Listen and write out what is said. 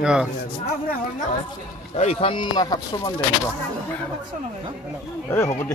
এইখন 700 মান দে। এই হ'ব দে।